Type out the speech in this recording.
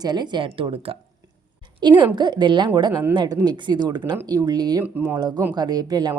വെച്ചാൽ ചേർത്ത് കൊടുക്കുക. ഇനി നമുക്ക് ഇതെല്ലാം കൂടെ നന്നായിട്ടൊന്ന് മിക്സ് ചെയ്ത് കൊടുക്കണം. ഈ ഉള്ളിയും മുളകും കറിവേപ്പിലും എല്ലാം.